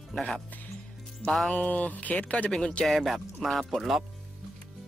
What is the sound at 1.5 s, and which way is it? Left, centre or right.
Speech, left.